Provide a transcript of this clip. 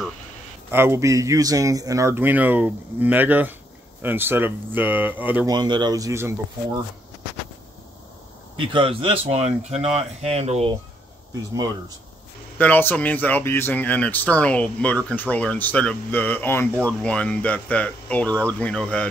I will be using an Arduino Mega instead of the other one that I was using before, because this one cannot handle these motors. That also means that I'll be using an external motor controller instead of the onboard one that that older Arduino had.